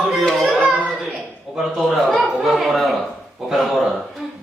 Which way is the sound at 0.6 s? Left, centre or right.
Centre.